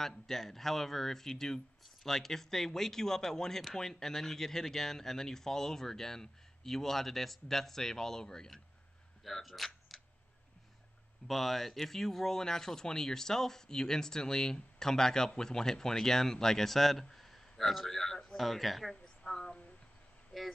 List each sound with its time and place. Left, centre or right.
0.0 s speech: centre
9.2 s speech: centre
9.9 s camera: centre
11.2 s speech: centre
19.3 s a sound: centre
20.3 s speech: centre